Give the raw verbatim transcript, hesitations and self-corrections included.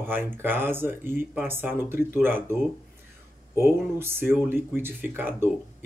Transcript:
Torrar em casa e passar no triturador ou no seu liquidificador.